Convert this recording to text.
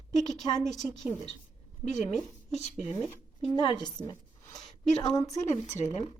Peki kendi için kimdir? Biri mi, hiçbiri mi, binlercesi mi? Bir alıntıyla bitirelim.